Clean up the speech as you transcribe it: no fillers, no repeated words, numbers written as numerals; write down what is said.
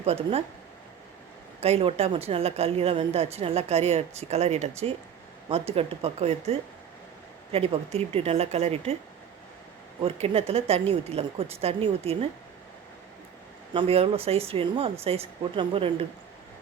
பார்த்தோம்னா கையில் ஒட்டாமல் வச்சு நல்லா கல்லியெல்லாம் வெந்தாச்சு. நல்லா கறி அடிச்சு கிளறிட்டாச்சு. மத்து கட்டு பக்கம் எடுத்து பின்னாடி பக்கம் திருப்பிட்டு நல்லா கிளறிட்டு ஒரு கிண்ணத்தில் தண்ணி ஊற்றிடலாங்க. கொஞ்சம் தண்ணி ஊற்றின்னு நம்ம எவ்வளோ சைஸ் வேணுமோ அந்த சைஸ்க்கு போட்டு நம்ம ரெண்டு.